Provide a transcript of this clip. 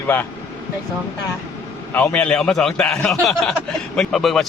ว่า ได้สองตา เอาแม่นแล้วเอามาสองตาเนาะ มันมาเบิ่งว่า